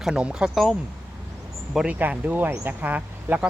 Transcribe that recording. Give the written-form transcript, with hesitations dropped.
ขนมข้าวต้ม บริการด้วยนะคะ แล้วก็